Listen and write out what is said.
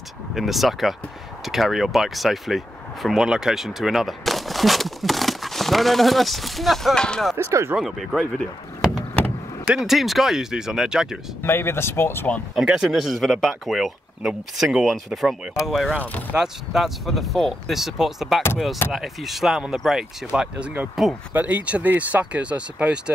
In the sucker to carry your bike safely from one location to another. No, no, no, no, no, no. This goes wrong, it'll be a great video. Didn't Team Sky use these on their Jaguars? Maybe the sports one. I'm guessing this is for the back wheel, the single one's for the front wheel. Other way around. That's for the fork. This supports the back wheel so that if you slam on the brakes, your bike doesn't go boom. But each of these suckers are supposed to